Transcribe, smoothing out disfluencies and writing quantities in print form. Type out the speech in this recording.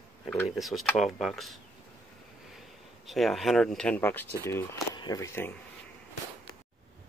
I believe this was 12 bucks. So yeah, 110 bucks to do everything.